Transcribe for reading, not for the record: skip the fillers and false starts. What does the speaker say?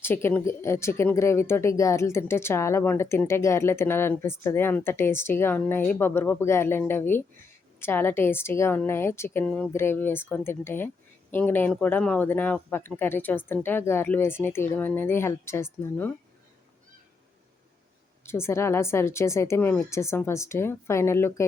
Chicken గ్రేవీతోటి గారెలు తింటే చాలా బాగుంటుంది. తింటే గారెలే తినాలనిపిస్తుంది, అంత టేస్టీగా ఉన్నాయి. బొబ్బరిపప్పు గారెలు అండి అవి, చాలా టేస్టీగా ఉన్నాయి చికెన్ గ్రేవీ వేసుకొని తింటే. ఇంక నేను కూడా మా వదిన ఒక పక్కన కర్రీ చూస్తుంటే ఆ గారెలు వేసి తీయడం అనేది హెల్ప్ చేస్తున్నాను. చూసారా, అలా సర్వ్ చేసి అయితే మేము ఇచ్చేసాం. First final look.